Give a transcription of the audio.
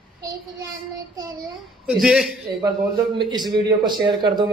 एक बार बोल दो, इस वीडियो को शेयर कर दो।